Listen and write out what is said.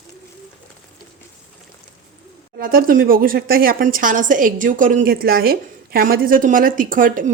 चला तर तुम्ही बघू शकता, हे आपण छान असं एकजीव करून घेतलं आहे. ह्यामध्ये जर तुम्हाला तिखट